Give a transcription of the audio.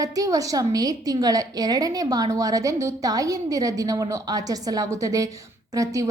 ಪ್ರತಿ ವರ್ಷ ಮೇ ತಿಂಗಳ ಎರಡನೇ ಭಾನುವಾರದಂದು ತಾಯಂದಿರ ದಿನವನ್ನು ಆಚರಿಸಲಾಗುತ್ತದೆ. ಪ್ರತಿ.